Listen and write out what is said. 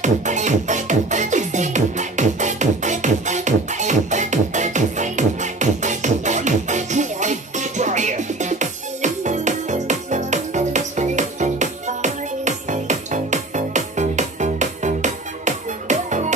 John Brian.